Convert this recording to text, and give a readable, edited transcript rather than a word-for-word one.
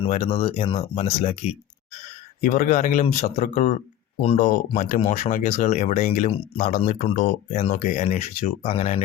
വരുന്നത് എന്ന് മനസ്സിലാക്കി. ഇവർക്ക് ആരെങ്കിലും ശത്രുക്കൾ ഉണ്ടോ, മറ്റ് മോഷണ കേസുകൾ എവിടെയെങ്കിലും നടന്നിട്ടുണ്ടോ എന്നൊക്കെ അന്വേഷിച്ചു. അങ്ങനെ.